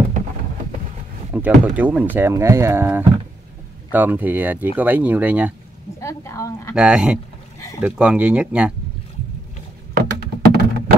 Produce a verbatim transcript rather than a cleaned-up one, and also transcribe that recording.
Anh cho cô chú mình xem cái uh, tôm thì chỉ có bấy nhiêu đây nha. Đây, được con duy nhất nha.